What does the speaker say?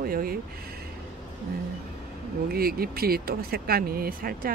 여기 잎이 또 색감이 살짝.